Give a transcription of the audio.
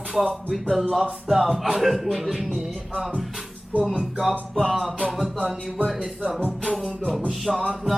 Fuck with the rockstar พวกมึงควรจะหนีอ่ะพวกมึงก๊อปปาเพราะว่าตอนนี้เว้ยไอ้สัสพวกมึงโดนกูช็อตนะ